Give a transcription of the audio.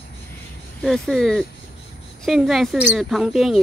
这是现在是旁边。